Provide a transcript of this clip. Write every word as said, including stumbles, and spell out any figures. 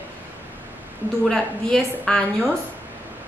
Dura diez años.